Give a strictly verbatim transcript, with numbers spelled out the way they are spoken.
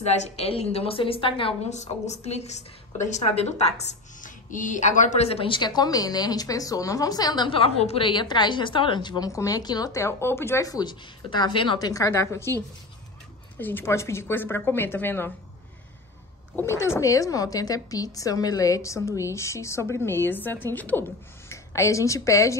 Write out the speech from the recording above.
Cidade é linda. Eu mostrei no Instagram alguns, alguns cliques quando a gente tava dentro do táxi. E agora, por exemplo, a gente quer comer, né? A gente pensou, não vamos sair andando pela rua por aí atrás de restaurante. Vamos comer aqui no hotel ou pedir o iFood. Eu tava vendo, ó, tem cardápio aqui. A gente pode pedir coisa pra comer, tá vendo, ó? Comidas mesmo, ó. Tem até pizza, omelete, sanduíche, sobremesa, tem de tudo. Aí a gente pede.